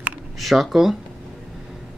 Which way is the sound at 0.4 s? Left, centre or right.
Centre.